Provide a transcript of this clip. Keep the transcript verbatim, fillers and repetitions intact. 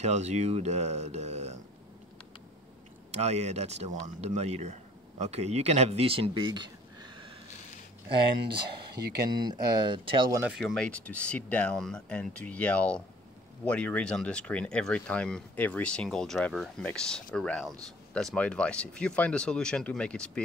Tells you the, the oh yeah, that's the one, the monitor. Okay, you can have this in big, and you can uh, tell one of your mates to sit down and to yell what he reads on the screen every time every single driver makes a round. That's my advice. If you find a solution to make it speak,